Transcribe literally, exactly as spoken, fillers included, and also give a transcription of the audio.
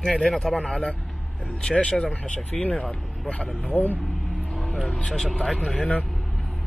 ننقل هنا طبعا على الشاشة زي ما إحنا شايفين، نروح على ال home، الشاشة بتاعتنا هنا.